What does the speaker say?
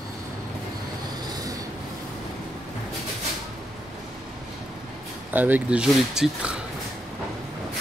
Avec des jolis titres.